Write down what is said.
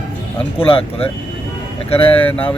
ಅನುಕೂಲ ಆಗ್ತದೆ. ಯಾಕಂದರೆ ನಾವು.